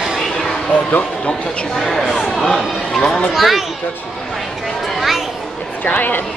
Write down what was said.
Oh, don't touch your hair. You don't look pretty if you touch it. It's drying.